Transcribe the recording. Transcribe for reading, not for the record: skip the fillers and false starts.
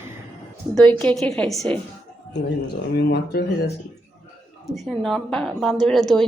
দই কে কে খাইছে? আমি মাত্র খাইতেছি। বান্ধবীরা দই।